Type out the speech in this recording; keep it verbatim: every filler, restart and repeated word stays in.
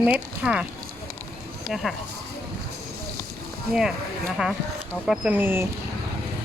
เม็ดค่ะ เนี่ยค่ะ เนี่ยนะคะเขาก็จะมี